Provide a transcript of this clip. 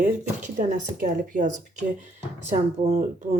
Bir iki dənəsi gəlib yazıb ki, sən bunu.